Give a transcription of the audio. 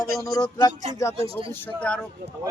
অনুরোধ রাখছি যাতে ভবিষ্যতে আরো।